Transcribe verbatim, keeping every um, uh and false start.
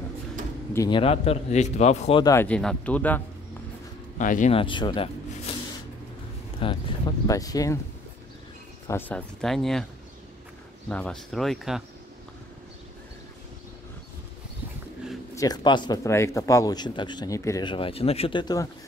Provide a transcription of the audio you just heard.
Генератор. Здесь два входа, один оттуда, один отсюда. Так, вот бассейн, фасад здания, новостройка. Техпаспорт проекта получен, так что не переживайте насчет этого.